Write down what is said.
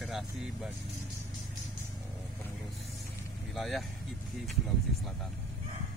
Inspirasi bagi pengurus wilayah IPHI Sulawesi Selatan.